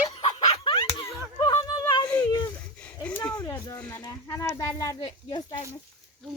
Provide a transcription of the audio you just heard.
Puan haberleri. Ne oluyordu onlara? Hani haberlerde göstermek.